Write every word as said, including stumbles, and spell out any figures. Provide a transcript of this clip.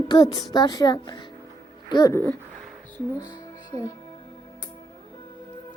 Arkadaşlar şu an görüyorsunuz şey.